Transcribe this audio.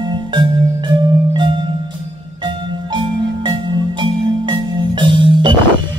(no speech)